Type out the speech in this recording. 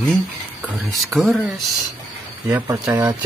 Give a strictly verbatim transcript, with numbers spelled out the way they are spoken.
Ini gores-gores. Ya percaya aja.